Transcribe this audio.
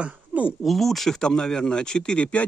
Ну, у лучших там, наверное, 4-5.